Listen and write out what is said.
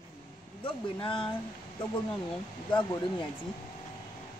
Do gbe na Togo nyɔnuwo, do ago ɖe mia dzi.